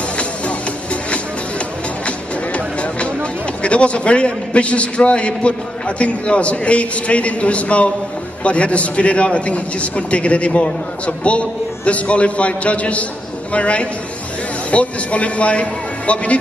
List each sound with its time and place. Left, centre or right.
2.0 s a man's voice: left